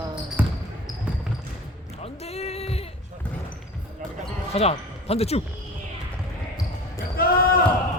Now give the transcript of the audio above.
안돼. 가자. 반대 쭉.